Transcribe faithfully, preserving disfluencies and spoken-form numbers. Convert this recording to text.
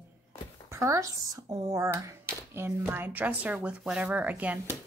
purse or in my dresser with whatever, again,